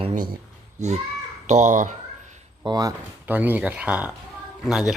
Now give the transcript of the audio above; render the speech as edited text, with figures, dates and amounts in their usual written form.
นี้อีกต่อ เพราะว่าตอนนี้ก็ถ้าน่าจะ